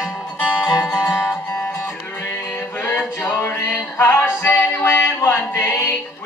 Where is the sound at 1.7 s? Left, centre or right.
Left.